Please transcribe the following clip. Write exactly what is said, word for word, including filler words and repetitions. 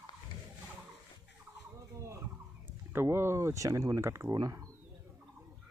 To wo chiang kan hun kat ko na.